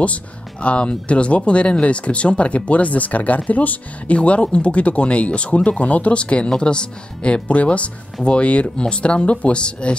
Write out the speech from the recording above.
Te los voy a poner en la descripción para que puedas descargártelos y jugar un poquito con ellos, junto con otros que en otras pruebas voy a ir mostrando. Pues.